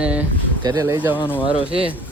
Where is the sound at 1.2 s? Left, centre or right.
Centre.